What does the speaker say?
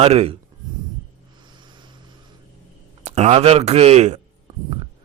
6. அதற்கு.